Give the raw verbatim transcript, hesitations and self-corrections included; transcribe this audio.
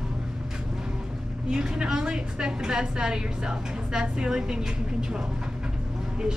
You can only expect the best out of yourself, because that's the only thing you can control, is